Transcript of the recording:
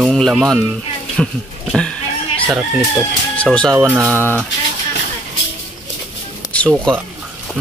Yung laman. Sarap nito. Sausawan na suka.